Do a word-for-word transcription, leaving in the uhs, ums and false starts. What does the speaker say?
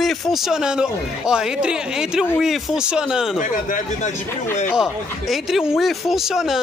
Wii funcionando. Ó, entre, entre um Wii funcionando. Mega Drive na Deep Web. Ó, entre um Wii funcionando.